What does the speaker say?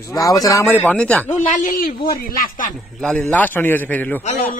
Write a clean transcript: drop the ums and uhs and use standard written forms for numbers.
ल अब चाहिँ राम्ररी भन्ने त्यहाँ। लु लाली बोरी लास्ट। लाली लास्ट हो नि यो चाहिँ फेरि। लु।